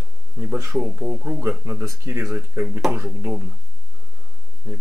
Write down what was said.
Небольшого полукруга на доске резать как бы тоже удобно. Не